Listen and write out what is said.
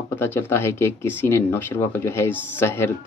पता चलता है कि किसी ने नौशेरवां को जो है जहर।